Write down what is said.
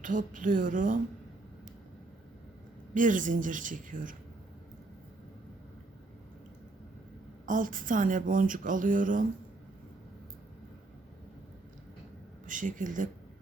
Topluyorum. Bir zincir çekiyorum. 6 tane boncuk alıyorum. Bu şekilde.